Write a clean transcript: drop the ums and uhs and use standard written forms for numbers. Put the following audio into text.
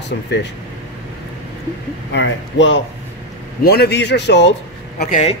Awesome fish. All right, well, one of these are sold, okay?